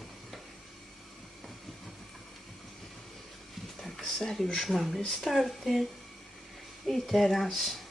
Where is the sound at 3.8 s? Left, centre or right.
Centre.